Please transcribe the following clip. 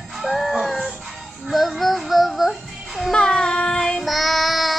Bye. Bye.